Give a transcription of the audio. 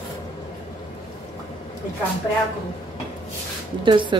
E cam prea acru. Dă să